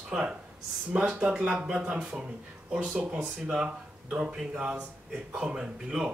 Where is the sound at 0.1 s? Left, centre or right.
Centre.